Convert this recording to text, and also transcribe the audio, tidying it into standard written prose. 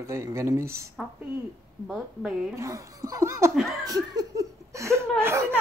Vietnamese? Happy birthday นะคะ ขึ้นเลย.